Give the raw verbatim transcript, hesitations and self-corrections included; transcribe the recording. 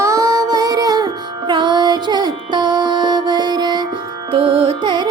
प्राजक्तावर तो.